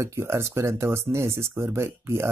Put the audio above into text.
QR square ఎంత వస్తుంది? AC square by PR.